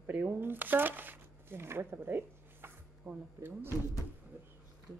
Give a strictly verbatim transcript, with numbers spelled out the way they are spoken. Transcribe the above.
Pregunta. ¿Tienes una encuesta por ahí? Con las preguntas.